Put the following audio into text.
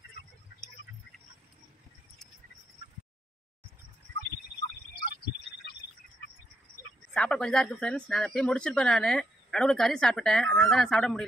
சாப்பாடு கொஞ்சம் தான் இருக்குது ஃப்ரெண்ட்ஸ். நான் அப்படியே முடிச்சிருப்பேன். நான் நடுவில் கறி சாப்பிட்டேன், அதனால தான் நான் சாப்பிட முடியல.